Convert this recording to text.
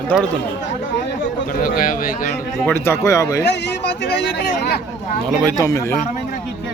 ఎంత ఆడుతున్నారు? ఒకటి తక్కువ 50, 49.